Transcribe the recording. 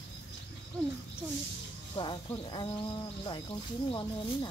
Quả không ăn, loại không chín ngon hơn.